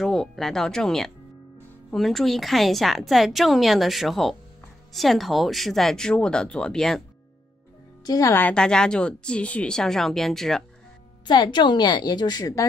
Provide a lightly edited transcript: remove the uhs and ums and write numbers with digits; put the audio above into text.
织物来到正面。我们注意看一下，在正面的时候，线头是在织物的左边。接下来大家就继续向上编织，在正面，也就是单。